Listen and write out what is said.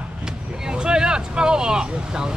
用脆了，100块无？